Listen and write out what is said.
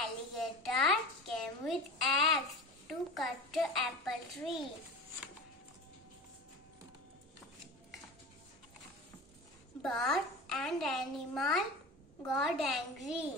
Alligator came with axe to cut the apple tree. Bird and animal got angry.